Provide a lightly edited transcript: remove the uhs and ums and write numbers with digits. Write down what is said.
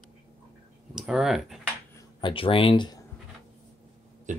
All right, I drained the